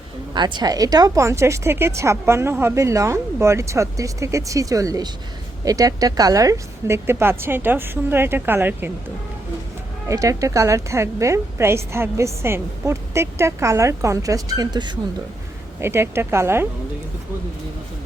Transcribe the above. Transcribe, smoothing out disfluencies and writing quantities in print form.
আচ্ছা, এটাও 50 থেকে 56 হবে লং, বডি 36 থেকে 46। এটা একটা কালার দেখতে পাচ্ছেন, এটাও সুন্দর একটা কালার কিন্তু। এটা একটা কালার থাকবে, প্রাইস থাকবে সেম। প্রত্যেকটা কালার কন্ট্রাস্ট কিন্তু সুন্দর। এটা একটা কালার। আমাদের কিন্তু প্রতিদিনই নতুন।